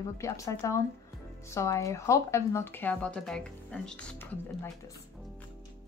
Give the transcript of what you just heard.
Would be upside down. So I hope I will not care about the back and just put it in like this.